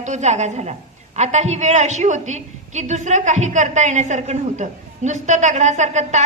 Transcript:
तो जागा झाला. आता ही वेळ अशी होती की दुसरं काही करता येण्यासारखं नव्हतं. नुसतं दगडासारखं.